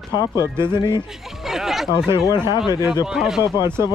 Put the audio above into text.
Pop-up, doesn't he? Yeah. I was like, what happened? Is a pop-up on someone?